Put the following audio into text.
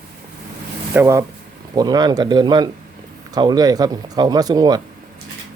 แต่ว่าผลงานก็เดินมา เข้าเรื่อยครับ เข้ามาสุงวด